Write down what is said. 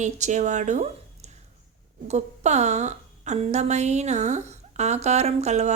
ఇచ్చేవాడు. గొప్ప అందమైన ఆకారం కలవాడు.